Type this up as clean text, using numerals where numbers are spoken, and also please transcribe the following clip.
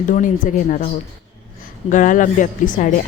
2 inch घेणार आहोत. गळा लांबी आपली साडे.